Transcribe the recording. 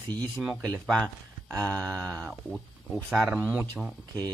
Sencillísimo que les va a usar mucho, que.